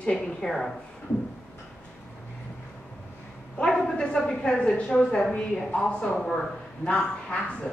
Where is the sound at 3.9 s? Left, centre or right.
Centre.